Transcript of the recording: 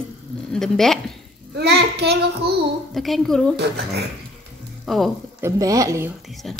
The bear? Not kangaroo. The kangaroo. Oh, the bear, Leo. This one.